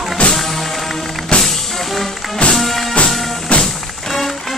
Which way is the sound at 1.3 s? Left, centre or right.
Left.